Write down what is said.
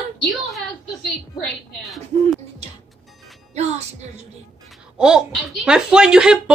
You have the big brain now. Oh, my friend, you hit.